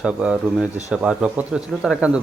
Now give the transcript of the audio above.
সব রুমের যেসব আসবাবপত্র ছিল তারা কিন্তু।